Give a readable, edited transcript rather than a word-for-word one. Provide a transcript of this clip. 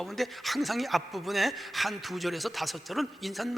가운데 항상 이 앞부분에 한 두 절에서 다섯 절은 인사말.